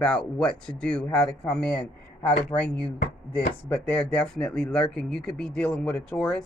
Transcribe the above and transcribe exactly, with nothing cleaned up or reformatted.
About what to do, how to come in, how to bring you this, but they're definitely lurking. You could be dealing with a Taurus.